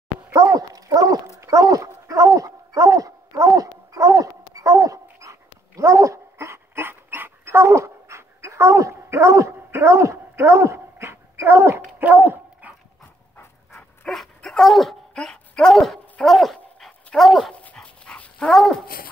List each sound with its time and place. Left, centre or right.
0.3 s dog: right
12.0 s dog: right
14.0 s dog: centre
17.7 s dog: centre
18.5 s dog: centre